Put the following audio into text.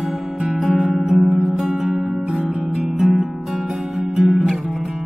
(no speech)